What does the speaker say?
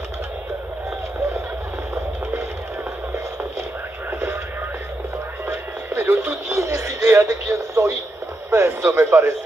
Pero tú tienes idea de quién soy. Eso me parece.